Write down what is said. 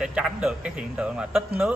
Sẽ tránh được cái hiện tượng là tích nước.